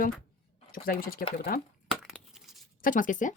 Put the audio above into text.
Çok güzel yumuşacık yapıyor bu da. Saç maskesi.